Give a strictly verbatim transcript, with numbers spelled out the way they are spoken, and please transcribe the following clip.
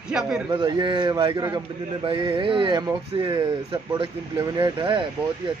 या फिर मतलब ये माइक्रो कंपनी ने भाई ये एमोक्सी सब प्रोडक्ट इम्प्लीमेंट है, बहुत ही।